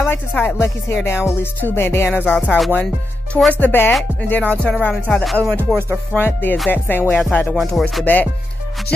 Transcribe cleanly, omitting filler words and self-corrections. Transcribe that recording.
I like to tie Lucky's hair down with at least two bandanas. I'll tie one towards the back, and then I'll turn around and tie the other one towards the front the exact same way I tied the one towards the back.